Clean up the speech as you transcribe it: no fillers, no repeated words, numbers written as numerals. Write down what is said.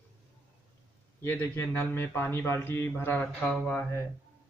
ये देखिए नल में पानी बाल्टी भरा रखा हुआ है।